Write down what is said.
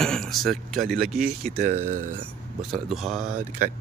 Sekali lagi kita bersolat duha dekat.